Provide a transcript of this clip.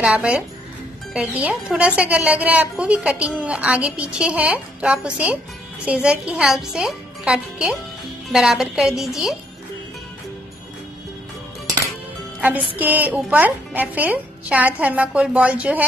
बराबर कर दिया। थोड़ा सा अगर लग रहा है आपको कि कटिंग आगे पीछे है तो आप उसे सीजर की हेल्प से काट के बराबर कर दीजिए। अब इसके ऊपर मैं फिर 4 थर्माकोल बॉल जो है।